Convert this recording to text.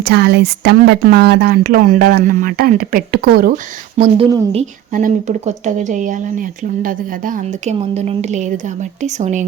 చాలా ఇష్టం. బట్ మా దాంట్లో ఉండదన్నమాట, అంటే పెట్టుకోరు ముందు నుండి. మనం ఇప్పుడు కొత్తగా చేయాలని అట్లా ఉండదు కదా, అందుకే ముందు నుండి లేదు కాబట్టి. సో నేను.